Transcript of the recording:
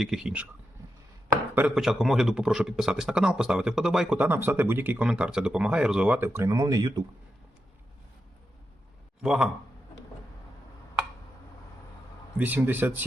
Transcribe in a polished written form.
Будь-яких інших. Перед початком огляду попрошу підписатись на канал, поставити вподобайку та написати будь-який коментар. Це допомагає розвивати україномовний YouTube. Вага 87.